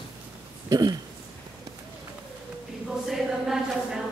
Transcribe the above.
People say the Magi's.